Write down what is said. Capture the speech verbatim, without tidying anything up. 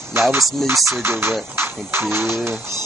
Now it's me, cigarette, and beer.